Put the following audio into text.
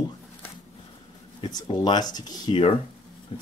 It's elastic here.